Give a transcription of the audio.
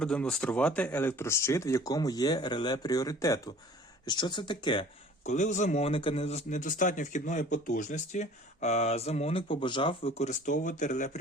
Продемонструвати електрощит, в якому є реле пріоритету. Що це таке? Коли у замовника недостатньо вхідної потужності, замовник побажав використовувати реле.